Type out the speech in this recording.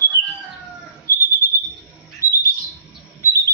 (no speech)